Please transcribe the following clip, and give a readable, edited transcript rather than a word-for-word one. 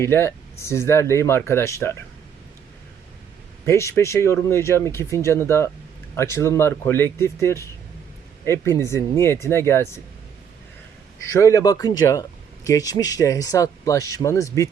İle sizlerleyim arkadaşlar. Peş peşe yorumlayacağım iki fincanı da açılımlar kolektiftir. Hepinizin niyetine gelsin. Şöyle bakınca geçmişle hesaplaşmanız bitti.